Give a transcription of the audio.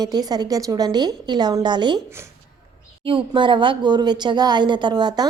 అయితే సరిగ్గా చూడండి, ఇలా ఉండాలి. ఈ ఉప్మా రవ్వ గోరువెచ్చగా అయిన తర్వాత.